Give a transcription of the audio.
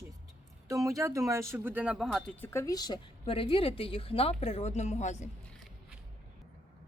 Тому я думаю, що буде набагато цікавіше перевірити їх на природному газі.